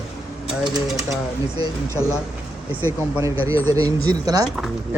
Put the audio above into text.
এই যে একটা নিচে ইনশাল্লাহ এসএ কোম্পানির গাড়ি, এই যে ইঞ্জিন না?